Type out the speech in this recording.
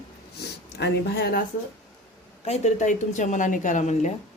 आणि भायाला असं काहीतरी ताई तुमच्या मनाने करा म्हणल्या.